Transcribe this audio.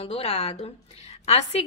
Dourado. A seguir,